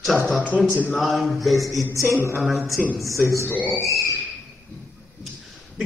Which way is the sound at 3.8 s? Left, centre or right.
Right.